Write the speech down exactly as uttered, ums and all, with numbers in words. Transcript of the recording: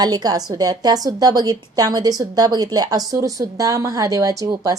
मालिका असू द्या, त्यासुद्धा बघित त्यामध्ये सुद्धा बघितले, असुरसुद्धा महादेवाची उपासना.